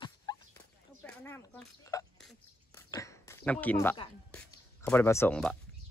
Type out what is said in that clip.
ต้องไปเอาน้ำก่อน น้ำกินบ่ เขาบ่ได้มาส่งบ่